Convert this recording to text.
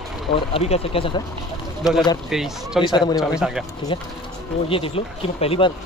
और अभी कैसा कैसा था? 2023 24 खत्म होने वाला है, ठीक है। तो ये देख लो कि मैं पहली बार।